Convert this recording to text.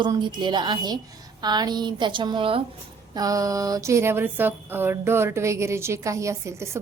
करून घेतलेला आहे आणि त्याच्यामुळं चेहऱ्यावरचं डर्ट वगैरे जे काही असेल ते.